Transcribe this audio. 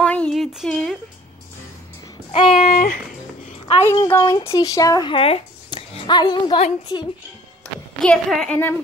On YouTube, and I am going to show her. I am going to give her, and I'm